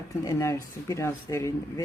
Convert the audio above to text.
Enerjisi biraz derin ve